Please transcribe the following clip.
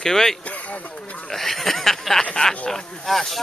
Kiwi. Ash.